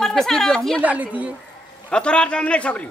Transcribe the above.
हमहूँ लए लेतियै। तोरा हम नहि सकलियौ।